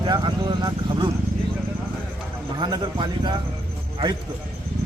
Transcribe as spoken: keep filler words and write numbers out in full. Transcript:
त्या आंदोलनात घाबरून महानगरपालिका आयुक्त.